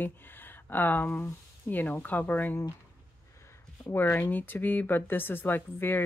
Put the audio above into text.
You know, covering where I need to be, but this is like very,